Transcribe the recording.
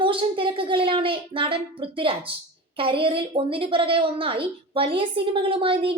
Promotion തിരക്കുകളിലാണ് നടൻ പൃഥ്വിരാജ്. കരിയറിൽ ഒന്നിനു പിറകെ ഒന്നായി വലിയ സിനിമകളുമായി.